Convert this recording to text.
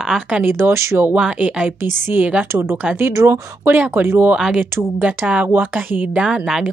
A kanitha ũcio wa AIPCA Gatũndũ Cathedral, kũrĩa akorirwo agĩtungata gwa kahinda na.